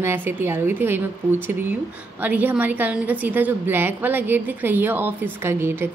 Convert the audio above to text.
मैं ऐसे तैयार हुई थी, वही मैं पूछ रही हूँ। और ये हमारी कॉलोनी का सीधा जो ब्लैक वाला गेट दिख रही है, ऑफिस का गेट है।